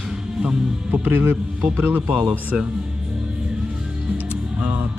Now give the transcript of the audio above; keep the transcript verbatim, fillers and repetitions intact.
Там поприлип, поприлипало все. А,